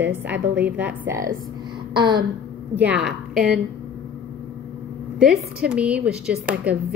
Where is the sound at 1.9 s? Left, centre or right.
Centre.